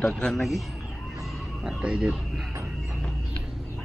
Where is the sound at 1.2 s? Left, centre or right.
Centre.